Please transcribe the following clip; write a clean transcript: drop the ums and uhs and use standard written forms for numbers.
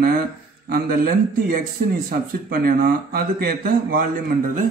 அந்த length X நீ substitute பண்ணேன்னா அதுக்கேற்ற வால்யூம்ன்றது.